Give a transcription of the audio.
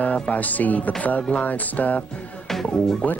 I see the Thug Line stuff. What